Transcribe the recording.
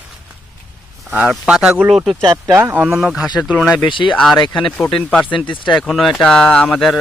আর পাতাগুলো একটু চ্যাপটা অন্যান্য ঘাসের তুলনায় বেশি। আর এখানে প্রোটিন পার্সেন্টেজটা এখনও এটা আমাদের।